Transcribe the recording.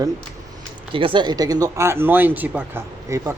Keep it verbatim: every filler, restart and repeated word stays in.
ঠিক আছে, এটা কিন্তু নয় ইঞ্চি পাখা। এই পাখা।